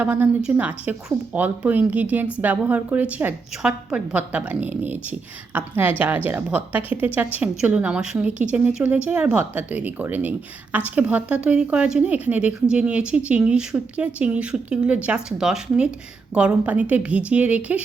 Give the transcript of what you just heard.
বানানোর জন্য আজকে খুব অল্প ইনগ্রিডিয়েন্টস ব্যবহার করেছি আর ঝটপট ভর্তা বানিয়ে নিয়েছি। আপনারা যারা যারা ভর্তা খেতে চাচ্ছেন, চলুন আমার সঙ্গে কিচেনে চলে যাই আর ভর্তা তৈরি করে নেই। আজকে ভর্তা তৈরি করার জন্য এখানে দেখুন যে নিয়েছি চিংড়ি শুটকি, আর চিংড়ি শুটকিগুলো জাস্ট 10 মিনিট গরম পানিতে ভিজিয়ে রেখে।